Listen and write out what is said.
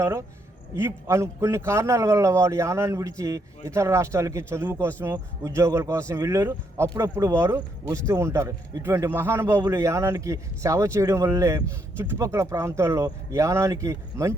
ఈ కొన్ని కారణాల వల్ల వాడు యానాన్ని విడిచి ఇతర రాష్ట్రాలకి చదువు కోసం, ఉద్యోగాల కోసం వెళ్ళారు. అప్పుడప్పుడు వారు వస్తూ ఉంటారు. ఇటువంటి మహానుభావులు యానానికి సేవ చేయడం వల్లే చుట్టుపక్కల ప్రాంతాల్లో యానానికి మంచి.